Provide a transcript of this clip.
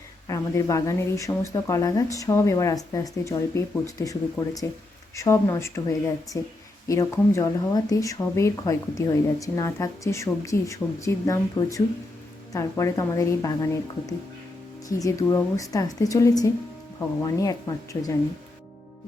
আর আমাদের বাগানের এই সমস্ত কলা গাছ সব এবার আস্তে আস্তে জল পেয়ে পচতে শুরু করেছে, সব নষ্ট হয়ে যাচ্ছে। এরকম জল হওয়াতে সবের ক্ষয়ক্ষতি হয়ে যাচ্ছে, না থাকছে সবজি, সবজির দাম প্রচুর, তারপরে তো আমাদের এই বাগানের ক্ষতি। কী যে দুরবস্থা আসতে চলেছে ভগবানই একমাত্র জানে।